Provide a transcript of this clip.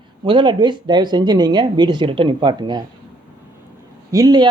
முதல் அட்வைஸ், தயவு செஞ்சு நீங்கள் பீடி சிகரெட்டை நிப்பாட்டுங்க. இல்லையா?